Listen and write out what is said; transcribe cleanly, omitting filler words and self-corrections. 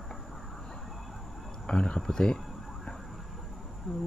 Ah, nakaputi.